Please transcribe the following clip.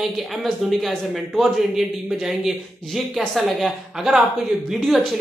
कि MS Dhoni का as a mentor जो इंडियन टीम में जाएंगे ये कैसा लगा। अगर आपको ये वीडियो अच्छी